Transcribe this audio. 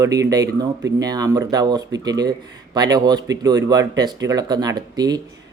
പേടിയുണ്ടായിരുന്നു. പിന്നെ അമൃത ഹോസ്പിറ്റൽ, പല ഹോസ്പിറ്റലും ഒരുപാട് ടെസ്റ്റുകളൊക്കെ നടത്തി.